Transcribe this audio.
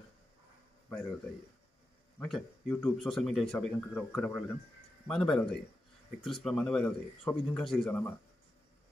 Viral जायो? अके, YouTube social media हिसाबै आं खोथा रायलायदों। मानो भाइरेल जायो? एक्ट्रिसफ्रा मानो भाइरेल जायो? सब बिदिनो गाज्रि गोजा नामा?